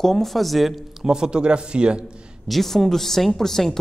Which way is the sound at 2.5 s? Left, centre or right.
Centre.